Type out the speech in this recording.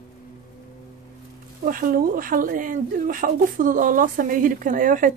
Waxa ugu fudud oo loo sameeyo hilibkan ayaa waxay.